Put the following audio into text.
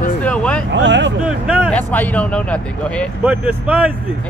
Understood what? I don't have Understood not. That's why you don't know nothing. Go ahead. But despised it.